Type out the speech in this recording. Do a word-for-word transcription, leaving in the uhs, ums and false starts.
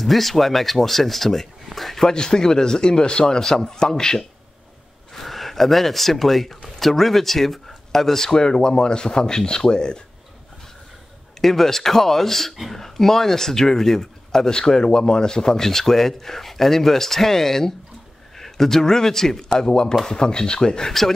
This way makes more sense to me. If I just think of it as the inverse sine of some function, and then it's simply derivative over the square root of one minus the function squared. Inverse cos minus the derivative over the square root of one minus the function squared, and inverse tan, the derivative over one plus the function squared. So in